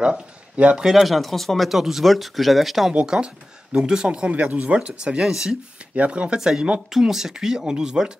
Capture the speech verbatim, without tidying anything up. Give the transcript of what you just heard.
Voilà. Et après là, j'ai un transformateur douze volts que j'avais acheté en brocante. Donc deux cent trente vers douze volts, ça vient ici. Et après, en fait, ça alimente tout mon circuit en douze volts.